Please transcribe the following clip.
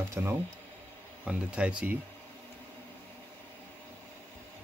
Now on the Type C.